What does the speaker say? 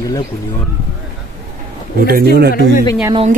Endelea kuniona. Utaniona tu hivi. Venye anaongea.